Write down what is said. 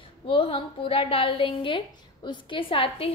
वो हम पूरा डाल देंगे। उसके साथ ही।